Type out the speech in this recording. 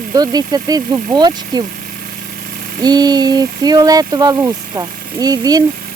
До 10 зубочків і фіолетова луска. І він.